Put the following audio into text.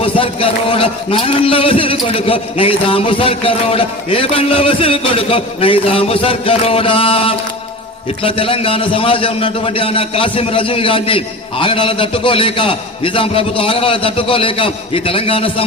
సర్కరోడ నాయనల్ల వసిరి కొడుకు నైజాము సర్కరోడ, ఏ బండ్ల వసిరి కొడుకు నైజాము సర్కరోడా. ఇట్లా తెలంగాణ సమాజం ఉన్నటువంటి ఆయన కాసిం రజ్వీ గారిని ఆగడాలు తట్టుకోలేక, నిజాం ప్రభుత్వం ఆగడాలు తట్టుకోలేక ఈ తెలంగాణ.